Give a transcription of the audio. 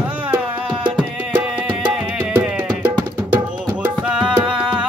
او حسین۔